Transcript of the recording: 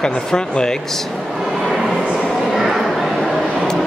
On the front legs.